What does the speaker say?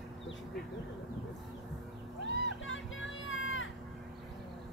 But she did good.